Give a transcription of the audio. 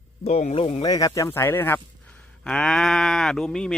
โล่งโล่งเลยครับแจ่มใสเลยครับ ดูมีเม